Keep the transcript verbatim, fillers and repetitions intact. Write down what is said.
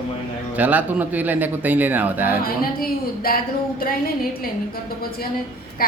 ચલાતું નતું એટલે એને કોઈ તઈ લઈને આવતા. હા, એનાથી દાદરો ઉતરાય નહીં ને એટલે, નકર તો પછી એને.